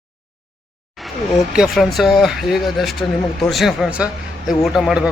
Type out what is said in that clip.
Okay friends, ಈಗ just ನಿಮಗೆ ತೋರಿಸಿನಿ friends. ಈಗ ಊಟ ಮಾಡಬೇಕು.